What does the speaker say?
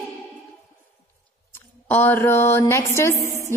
और next is.